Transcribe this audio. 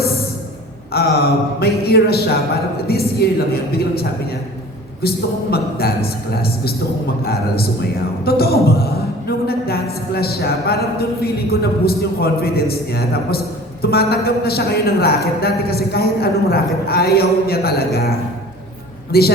May era siya, parang this year lang yun, biglang sabi niya, "Gusto kong mag-dance class, gusto kong mag-aral sumayaw." Totoo ba? Nung nag-dance class siya, parang doon feeling ko na-boost yung confidence niya. Tapos tumatanggap na siya ngayon ng racket. Dati kasi kahit anong racket, ayaw niya talaga. Hindi siya.